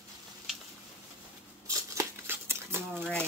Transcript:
All right.